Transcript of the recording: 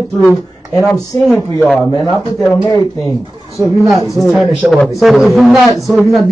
Through, and I'm singing for y'all, man. I put that on everything. So if you're not, Just turn the show up. So if you're not.